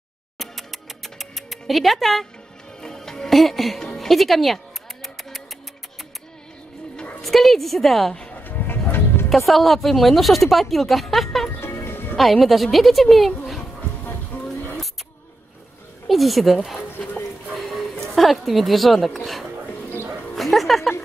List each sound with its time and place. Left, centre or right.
0.4 s music: centre
2.8 s speech: centre
5.0 s a sound: centre
7.0 s a sound: centre
7.2 s speech: centre
8.5 s music: left
9.5 s speech: centre
11.6 s music: left
12.2 s speech: centre
16.1 s speech: centre
17.6 s a sound: centre
18.1 s speech: centre
20.3 s music: centre